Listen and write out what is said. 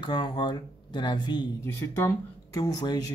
Grand rôle dans la vie de cet homme que vous voyez.